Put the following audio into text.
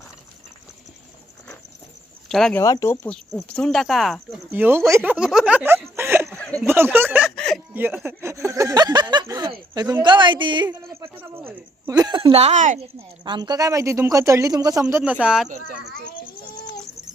चला घेवा टोप उपसून टाका. यो होय बघू बघू. तुमका माहिती नाही, आमका काय माहिती. तुमका चढली तुमका समजत नसात.